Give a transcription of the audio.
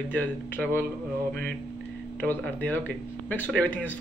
If there is trouble or many troubles are there, okay, make sure everything is.